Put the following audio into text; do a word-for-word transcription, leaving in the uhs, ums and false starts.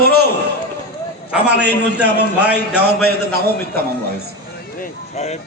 আমার এই নুরজামান ভাই, দেওয়ান ভাই, এদের নামও মিথ্যা মামলা হয়েছে।